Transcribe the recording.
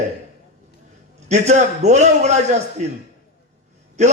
तिचं डोळे उघडायचे असतील. तिला.